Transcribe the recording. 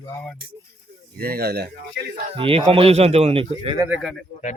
ఇదే కాదులే. ఏ కొమ్మ చూసా అంతే ఉంది నీకు.